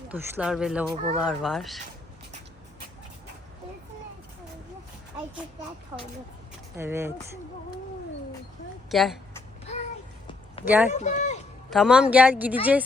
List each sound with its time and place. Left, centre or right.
0.1 s speech: centre
5.9 s speech: centre
8.9 s speech: centre
10.7 s speech: centre
10.9 s speech: centre
11.7 s speech: centre